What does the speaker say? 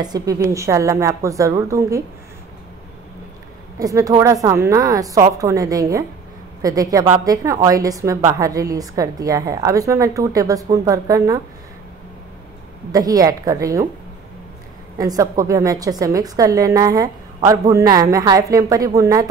Recipe भी इंशाल्लाह मैं आपको ज़रूर दूंगी। इसमें थोड़ा सा हम ना सॉफ्ट होने देंगे। फिर देखिए अब आप देख रहे हैं ऑयल इसमें बाहर रिलीज़ कर दिया है। अब इसमें मैं 2 टेबलस्पून भरकर ना दही ऐड कर रही हूँ। इन सबको भी हमें अच्छे से मिक्स कर लेना है और भुनना है, हमें हाई फ्लेम पर ही भुनना है।